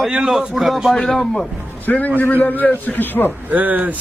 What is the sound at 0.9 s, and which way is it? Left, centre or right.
Speech, centre.